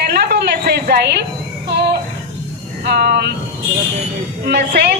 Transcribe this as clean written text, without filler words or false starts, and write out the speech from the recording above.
त्यांना तो मेसेज जाईल. तो मेसेज.